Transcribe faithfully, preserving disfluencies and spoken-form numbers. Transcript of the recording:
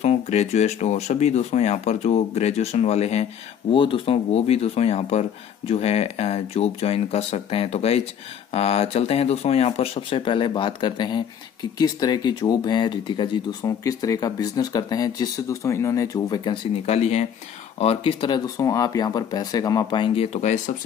Graduate हो, सभी दोस्तों यहाँ पर जो ग्रेजुएशन वाले हैं वो दोस्तों वो भी दोस्तों यहाँ पर जो है जॉब ज्वाइन कर सकते हैं। तो गाइज चलते हैं दोस्तों यहाँ पर सबसे पहले बात करते हैं कि किस तरह की जॉब है रितिका जी दोस्तों किस तरह का बिजनेस करते हैं जिससे दोस्तों इन्होंने जॉब वैकेंसी निकाली है और किस तरह दोस्तों आप यहाँ पर पैसे कमा पाएंगे। तो गाइज सबसे।